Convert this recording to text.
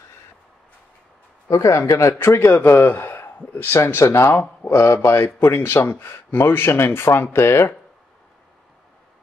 Okay, I'm going to trigger the sensor now by putting some motion in front there.